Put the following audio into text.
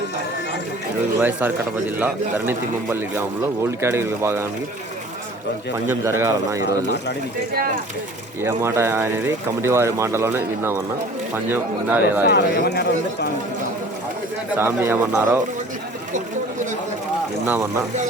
ఈరోజు వైఎస్ఆర్ కడప జిల్లా ధరణి తిమ్మంపల్లి గ్రామంలో ఓల్డ్ కేటగిరీ విభాగానికి పందెం జరగాలన్న. ఈరోజు ఏ మాట అనేది కమిటీ వారి మాటలోనే విన్నామన్న. పందెం ఉందా లేదా ఈరోజు స్వామి ఏమన్నారో విన్నామన్నా.